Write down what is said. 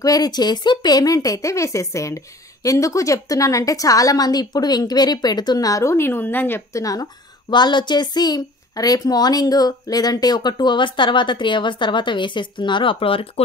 Enquiry చేసి payment అయితే వేసేసేయండి. ఎందుకు చెప్తున్నానంటే చాలామంది ఇప్పుడు ఎంక్వైరీ పెడుతున్నారు, నేను ఉందని చెప్తున్నాను. వాళ్ళు వచ్చేసి రేపు మార్నింగ్ లేదంటే ఒక 2 అవర్స్ తర్వాత 3 అవర్స్ తర్వాత వేసేస్తున్నారు. అప్పటి వరకు.